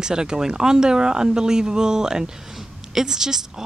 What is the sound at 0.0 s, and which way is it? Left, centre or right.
Speech, right.